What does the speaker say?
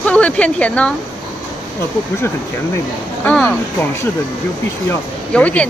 会不会偏甜呢？不是很甜的那种。广式的你就必须要有一点。